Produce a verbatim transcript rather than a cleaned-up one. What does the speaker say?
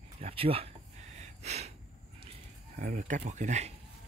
Đẹp chưa? Đấy, rồi cắt vào cái này.